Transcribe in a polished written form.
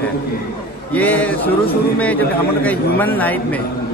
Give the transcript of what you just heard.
ये शुरू शुरू में जब हम लोग का ह्यूमन लाइफ में।